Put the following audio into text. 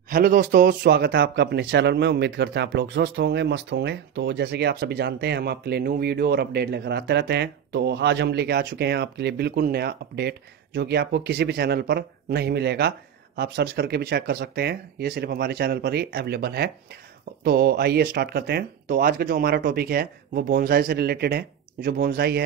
Hello दोस्तों, स्वागत है आपका अपने चैनल में। उम्मीद करते हैं आप लोग स्वस्थ होंगे, मस्त होंगे। तो जैसे कि आप सभी जानते हैं, हम आपके लिए न्यू वीडियो और अपडेट लेकर आते रहते हैं। तो आज हम लेके आ चुके हैं आपके लिए बिल्कुल नया अपडेट, जो कि आपको किसी भी चैनल पर नहीं मिलेगा। आप सर्च करके भी चेक कर सकते हैं, ये सिर्फ हमारे चैनल पर ही अवेलेबल है। तो आइए स्टार्ट करते हैं। तो आज का जो हमारा टॉपिक है वो बोनसाई से रिलेटेड है। जो बोनसाई है।